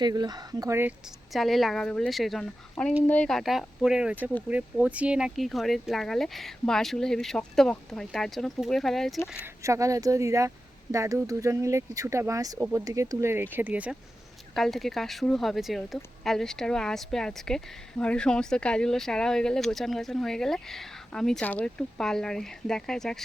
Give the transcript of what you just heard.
সেগুলো ঘরের চালে লাগাবে বলে সেই জন্য অনেকদিন ধরেই কাটা পড়ে রয়েছে। পুকুরে পচিয়ে নাকি ঘরে লাগালে বাঁশগুলো হেবি শক্তপোক্ত হয়, তার জন্য পুকুরে ফেলা হয়েছিল। সকালে হয়তো দিদা দাদু দুজন মিলে কিছুটা বাঁশ ওপর দিকে তুলে রেখে দিয়েছে। কাল থেকে কাজ শুরু হবে যেহেতু, অ্যালবেস্টারও আসবে আজকে। ঘরের সমস্ত কাজগুলো সারা হয়ে গেলে, গোছান গাছান হয়ে গেলে আমি যাবো একটু পার্লারে, দেখা যাক।